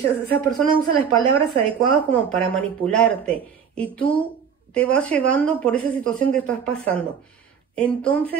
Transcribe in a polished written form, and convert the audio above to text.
Esas personas usan las palabras adecuadas como para manipularte y tú te vas llevando por esa situación que estás pasando. Entonces,